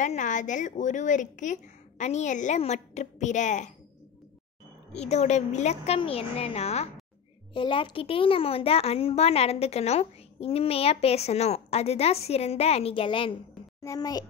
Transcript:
ஆதல் ஒருவற்கு அணியல்ல மற்றுப் பிற. இதோட விளக்கம் என்னன்னா, எல்லார்கிட்டேயும் நம்ம வந்து அன்பாக நடந்துக்கணும், இனிமையாக பேசணும். அதுதான் சிறந்த அணிகலன். நம்ம.